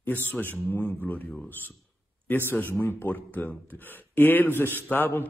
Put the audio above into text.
Isso é muito glorioso. Isso é muito importante. Eles estavam